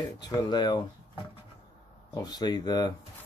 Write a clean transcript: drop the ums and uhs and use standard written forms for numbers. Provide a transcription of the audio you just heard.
To allow obviously the